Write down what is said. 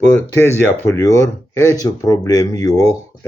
Bu tez yapılıyor. Hiç problemi yok.